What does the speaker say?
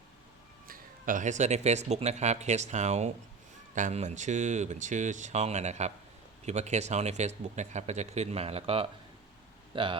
ให้ search ใน Facebook นะครับ Case House ตามเหมือนชื่อช่องอะนะครับ พิมพ์ว่า Case House ใน Facebook นะครับ ก็จะขึ้นมาแล้วก็